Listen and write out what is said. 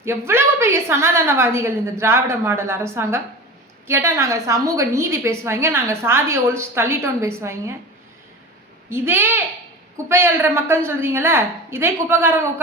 எவ்வளவு பெரிய சனாதனவாதிகள் இந்த திராவிட மாடல் அரசாங்கம். கேட்டால் நாங்கள் சமூக நீதி பேசுவாங்க, நாங்கள் சாதியை ஒழிச்சு தள்ளிட்டோம்னு பேசுவாங்க. இதே குப்பை அள்ளுற மக்கள்னு சொல்றீங்களே, இதே குப்பைக்காரங்க.